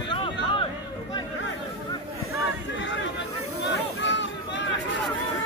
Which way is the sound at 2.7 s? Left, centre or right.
Left.